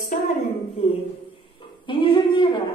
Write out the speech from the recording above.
Старенькие инженера.